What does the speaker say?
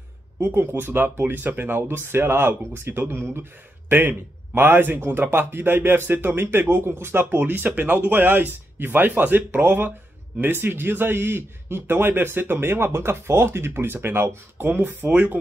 O concurso da Polícia Penal do Ceará, o concurso que todo mundo teme. Mas, em contrapartida, a IBFC também pegou o concurso da Polícia Penal do Goiás e vai fazer prova nesses dias aí. Então a IBFC também é uma banca forte de Polícia Penal, como foi o